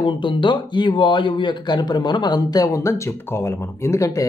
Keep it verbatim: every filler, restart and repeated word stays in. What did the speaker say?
ఉంటుందో ఈ వాయువు యొక్క ఘనపరిమాణం అంతే ఉందని చెప్పుకోవాలి మనం. ఎందుకంటే.